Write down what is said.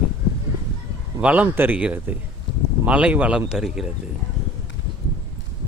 வளம் தருகிறது, மலை வளம் தருகிறது.